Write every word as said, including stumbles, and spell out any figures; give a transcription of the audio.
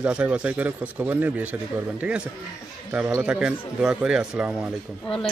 যাচাই বাছাই করে খোঁজখবর নিয়ে বিয়ে শাদী করবেন, ঠিক আছে? তা ভালো থাকেন, দোয়া করি। আসসালামু আলাইকুম।